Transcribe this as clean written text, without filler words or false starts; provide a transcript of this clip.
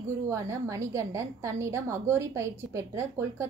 குருவான மணிகண்டன் தன்னிடம் அகோரி பயிற்சி பெற்ற கொல்கத்தா.